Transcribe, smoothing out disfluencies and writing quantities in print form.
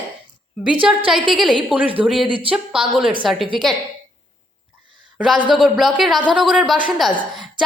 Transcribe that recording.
বিচার চাইতে গেলেই পুলিশ ধরিয়ে দিচ্ছে পাগলের সার্টিফিকেট। রাজনগর ব্লকের রাধানগরের বাসিন্দা।